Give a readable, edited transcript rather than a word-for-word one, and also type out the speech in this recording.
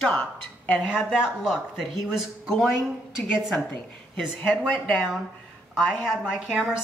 Stopped and had that look that he was going to get something. His head went down. I had my camera.